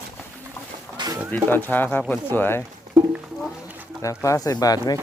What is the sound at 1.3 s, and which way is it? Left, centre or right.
Speech, left.